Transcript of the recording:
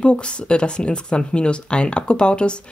E-Books. Das sind insgesamt minus ein abgebautes.